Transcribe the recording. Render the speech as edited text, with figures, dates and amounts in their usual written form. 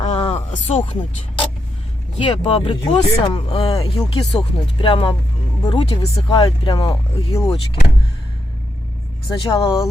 Сохнуть. Є по абрикосам, гілки сохнуть. Прямо беруть і висихають прямо гілочки. Спочатку.